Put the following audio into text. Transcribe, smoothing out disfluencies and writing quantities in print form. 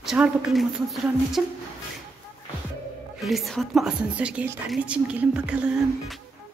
Çağır bakalım asansör anneciğim. Hulusi, Fatma, asansör geldi anneciğim, gelin bakalım.